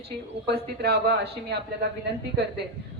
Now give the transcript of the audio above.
उपस्थित राहावं अशी मी आपल्याला विनंती करते.